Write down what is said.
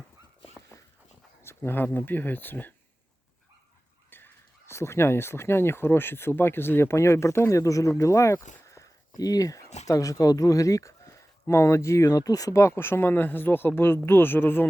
Так вони гарно бігають собі. Слухняні, слухняні, хороші собаки. Взагалі епаньоль бретон, я дуже люблю лайок. І також кажу, другий рік мав надію на ту собаку, що в мене здохла, бо дуже розумна.